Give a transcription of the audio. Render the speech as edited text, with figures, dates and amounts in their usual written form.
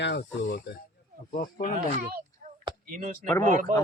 પ્રમુખ.